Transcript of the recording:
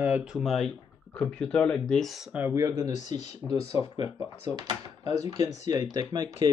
to my computer like this, we are going to see the software part. So as you can see, I take my